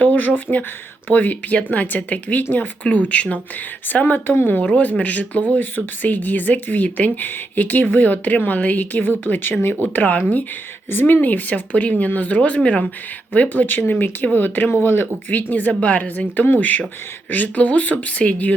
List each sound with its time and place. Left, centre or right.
0.0 s a sound: left
1.0 s speech: left
4.0 s speech: left
9.9 s speech: left